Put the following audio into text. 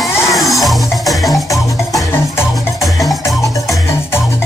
(no speech)